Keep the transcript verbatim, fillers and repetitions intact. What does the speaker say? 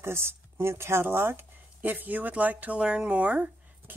This new catalog. If you would like to learn more,